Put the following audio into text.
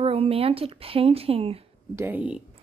Romantic painting date.